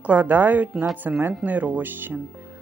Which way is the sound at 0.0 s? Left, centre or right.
Right.